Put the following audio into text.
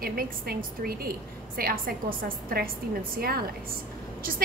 It makes things 3D. Se hace cosas tres dimensionales. Just